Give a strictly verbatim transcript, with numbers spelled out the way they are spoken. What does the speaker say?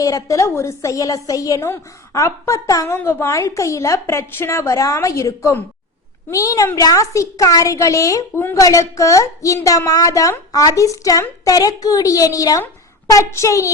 நேரத்துல ஒரு செயலை செய்யணும். அப்பத்தாங்க உங்க வாழ்க்கையில பிரச்சனை வராம இருக்கும். மீனம் ராசிக்காரர்களே, உங்களுக்கு இந்த மாதம் அதிர்ஷ்டம் தரக்கூடிய நிறம் பச்சை.